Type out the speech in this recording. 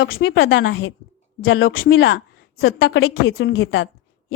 लक्ष्मी प्रधान आहेत, ज्या लक्ष्मीला स्वतःकडे खेचून घेतात.